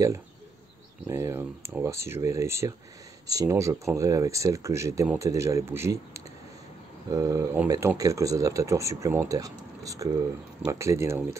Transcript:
Mais on va voir si je vais réussir. Sinon, je prendrai avec celle que j'ai démontée déjà les bougies, en mettant quelques adaptateurs supplémentaires. Parce que ma clé dynamométrique